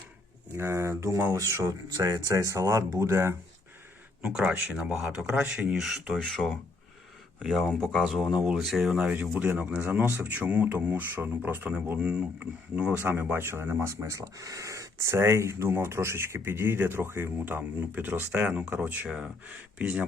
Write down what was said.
Думав, що цей салат буде, ну, кращий, набагато кращий, ніж той, що я вам показував на вулиці. Я його навіть в будинок не заносив. Чому? Тому що, ну, просто не було. Ну, ви самі бачили, нема смисла. Цей, думав, трошечки підійде, трохи йому там, ну, підросте. Ну, коротше, пізня.